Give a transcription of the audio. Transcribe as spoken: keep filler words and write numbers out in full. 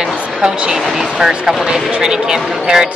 Coaching in these first couple of days of training camp compared